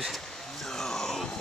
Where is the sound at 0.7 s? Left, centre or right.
Centre.